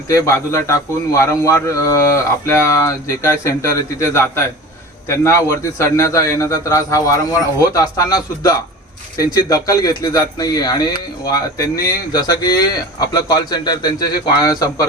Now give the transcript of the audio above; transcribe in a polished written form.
ते बाजूला टाकून वारंवार आपल्या जे काय सेंटर आहे तिथे जात आहेत. त्यांना वरती चढण्याचा येण्याचा त्रास हा वारंवार होत असताना सुद्धा त्यांची दखल घेतली जात नाहीये आणि त्यांनी जसं की आपलं कॉल सेंटर त्यांच्याशी संपर्क.